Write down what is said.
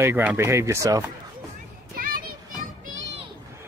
Playground, behave yourself. Daddy, film me.